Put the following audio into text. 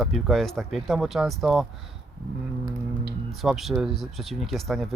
Ta piłka jest tak piękna, bo często słabszy przeciwnik jest w stanie.